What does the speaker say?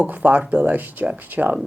Farklılaşacak canlar.